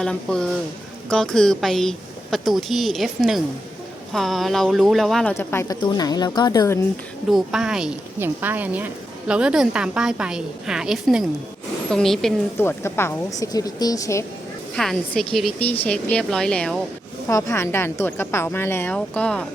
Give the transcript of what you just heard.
ลัมเปอร์ก็คือไปประตูที่ F1 พอเรารู้แล้วว่าเราจะไปประตูไหนเราก็เดินดูป้ายอย่างป้ายอันเนี้ย เราก็เดินตามป้ายไปหา F1 ตรงนี้เป็นตรวจกระเป๋า Security Check ผ่าน Security Check เรียบร้อยแล้ว พอผ่านด่านตรวจกระเป๋ามาแล้วก็